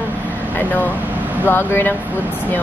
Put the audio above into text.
Ano, vlogger ng foods niyo.